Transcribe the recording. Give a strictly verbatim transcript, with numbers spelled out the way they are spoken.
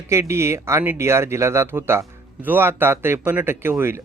टक्के D A आणि D R दिला जात होता, जो आता त्रेपन्न टक्के होईल.